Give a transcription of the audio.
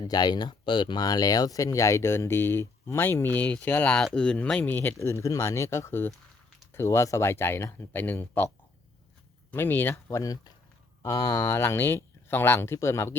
ใหญ่นะเปิดมาแล้วเส้นใยเดินดี ไม่มีเชื้อราอื่น ไม่มีเห็ดอื่นขึ้นมานี่ก็คือ ถือว่าสบายใจนะไปหนึ่งเปาะ ไม่มีนะวัน หลังนี้สองหลังที่เปิดมาเมื่อกี้